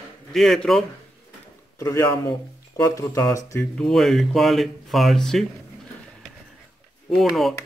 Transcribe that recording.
Dietro troviamo quattro tasti, due dei quali falsi, uno.